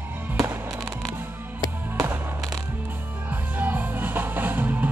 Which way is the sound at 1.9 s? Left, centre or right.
Right.